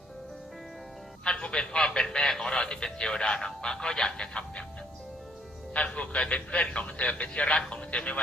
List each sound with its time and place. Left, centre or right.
1.2 s a man's voice: centre
5.7 s speech: left